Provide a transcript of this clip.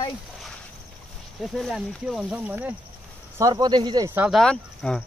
त्यसैले हामी के भन्छौँ भने सर्पदेखि चाहिँ सावधान।